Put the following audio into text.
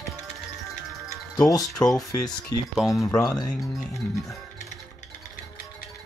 Those trophies keep on running in.